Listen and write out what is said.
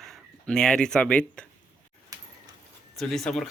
न्याहारीचा बेत. चुलीसमोर.